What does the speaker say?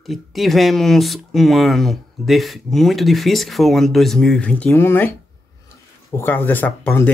Tivemos um ano muito difícil, que foi o ano 2021, né? Por causa dessa pandemia.